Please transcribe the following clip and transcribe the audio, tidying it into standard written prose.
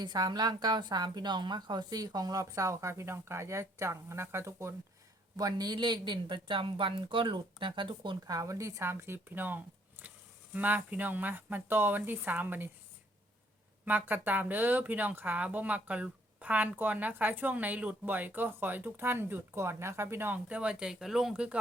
3ล่าง 93 พี่น้องมาเข้าซี่ของรอบเช้าค่ะ พี่น้องค่ะยาจังนะคะ ทุกคน วันนี้เลขเด่นประจำวันก็หลุดนะคะ ทุกคนค่ะวันที่30พี่น้อง มาพี่น้องมาต่อวันที่3บัดนี้ มักกะตามเด้อพี่น้องขาบ่มักกะผ่านก่อนนะคะ ช่วงไหนหลุดบ่อยก็ขอให้ทุกท่านหยุดก่อนนะคะ พี่น้องแต่ว่าใจก็ลงคือเก่า